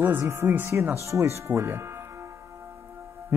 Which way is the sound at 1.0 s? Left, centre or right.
Right.